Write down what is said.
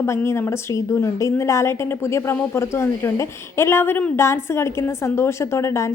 ഭംഗി നമ്മുടെ ശ്രീതുവിനുണ്ട്. ഇന്ന് ലാലേട്ടന്റെ പുതിയ പ്രൊമോ പുറത്തു വന്നിട്ടുണ്ട്. എല്ലാവരും ഡാൻസ് കളിക്കുന്ന സന്തോഷത്തോടെ ഡാൻസ്.